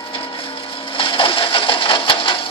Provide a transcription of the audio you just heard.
(no speech)